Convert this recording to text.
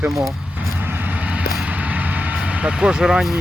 Також ранній.